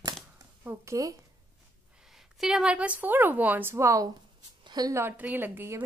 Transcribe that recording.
Okay, फिर हमारे पास 4 of wands. Wow, lottery लग गई है।